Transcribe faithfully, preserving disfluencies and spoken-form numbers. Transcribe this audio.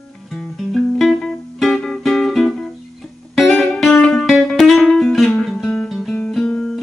(no speech)